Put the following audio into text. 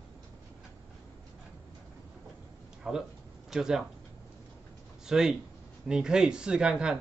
好的，就这样。所以你可以试看看。